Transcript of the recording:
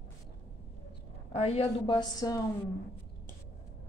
Aí, adubação.